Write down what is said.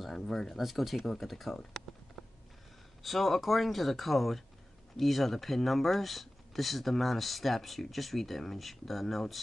Are inverted. Let's go take a look at the code. So according to the code, these are the pin numbers. This is the amount of steps. You just read the image, the notes.